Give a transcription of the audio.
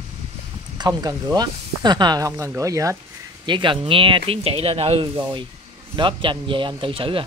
Không cần rửa. Không cần rửa gì hết, chỉ cần nghe tiếng chạy lên ừ rồi đốp cho anh về anh tự xử rồi.